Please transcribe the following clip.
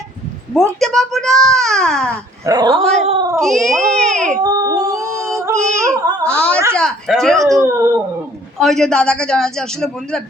বকতে পারবো না। আমার কি ও কি? আচ্ছা, যেহেতু ওই যে দাদাকে জানাচ্ছে, আসলে বন্ধুরা।